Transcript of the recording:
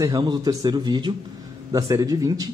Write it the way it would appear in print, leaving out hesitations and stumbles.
Encerramos o terceiro vídeo da série de 20.